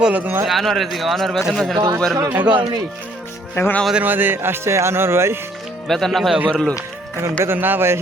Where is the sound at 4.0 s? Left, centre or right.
Right.